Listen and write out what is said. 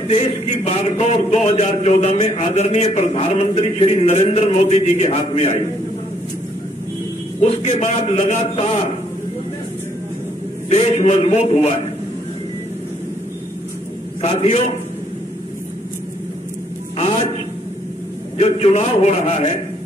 देश की बागडोर 2014 में आदरणीय प्रधानमंत्री श्री नरेंद्र मोदी जी के हाथ में आई। उसके बाद लगातार देश मजबूत हुआ है। साथियों, आज जो चुनाव हो रहा है।